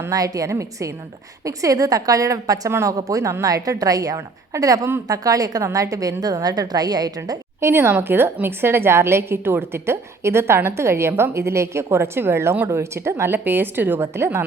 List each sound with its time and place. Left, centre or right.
0.1 s a woman's voice: right
0.5 s a woman's voice: right
1.5 s a woman's voice: right
3.4 s a woman's voice: right
4.5 s a woman's voice: right
5.6 s a woman's voice: right
7.6 s a woman's voice: right